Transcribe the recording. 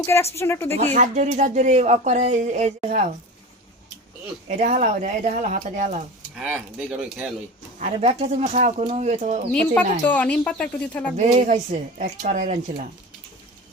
মুখের এক্সপ্রেশন একটু দেখি। হাত জড়ি টাত জড়ি করে এই যে খাও, এটা হালাও, এটা এটা হালাও, হাতে দিয়ে হালাও। হ্যাঁ, দেখে নই, খেয়ে নই। আরে ব্যাগটা তুমি খাও, কোনো ইয়ে তো ক্ষতি নিম পাতা নাই। তো, নিম পাতা একটু দিতে লাগবে। বে খাইছে, এক কড়াই রাঁধছিলাম।